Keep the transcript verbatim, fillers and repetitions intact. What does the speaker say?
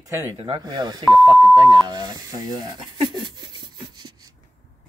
Tinted, they're not gonna be able to see a fucking thing out of that, I can tell you that.